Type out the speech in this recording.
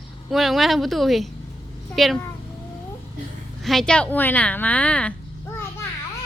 อวยออกมาทางประตูพี่ เปลี่ยน ให้เจ้าอวยหน้ามา โอ้ยด่า